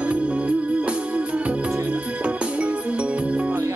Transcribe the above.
(no speech)